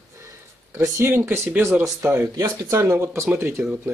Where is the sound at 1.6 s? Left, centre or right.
Right.